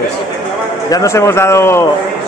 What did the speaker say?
Ya nos hemos dado.